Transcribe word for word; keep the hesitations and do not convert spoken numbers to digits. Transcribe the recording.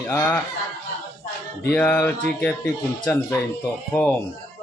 A bial T K P kum chan ve in tawh khawm.